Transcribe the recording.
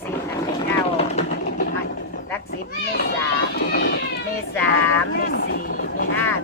10นะมีเก้า หลักสิบมีสาม มีสามมีสี่มีห้า